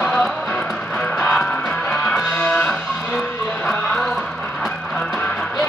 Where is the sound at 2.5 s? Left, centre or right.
Centre.